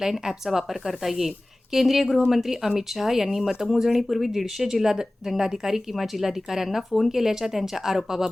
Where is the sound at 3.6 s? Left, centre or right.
Centre.